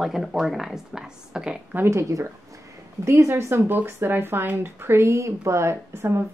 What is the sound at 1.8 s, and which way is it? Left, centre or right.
Speech, right.